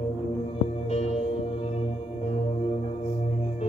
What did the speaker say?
(no speech)